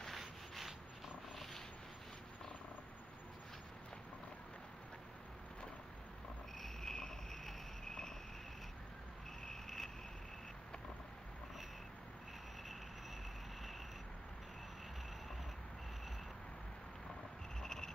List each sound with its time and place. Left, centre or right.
0.2 s rub: centre
1.3 s purr: centre
6.8 s cricket: centre
9.5 s vehicle: centre
17.6 s a sound: centre